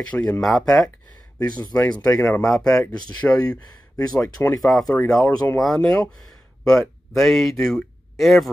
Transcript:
Actually in my pack. These are some things I'm taking out of my pack just to show you. These are like $25, $30 online now, but they do